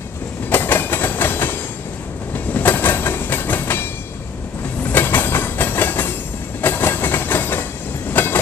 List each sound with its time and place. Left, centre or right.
0.5 s train: left
4.8 s train: left